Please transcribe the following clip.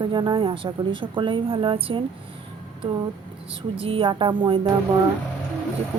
জানাই। আশা করি সকলেই ভালো আছেন। তো সুজি, আটা, ময়দা বা যে কোনো।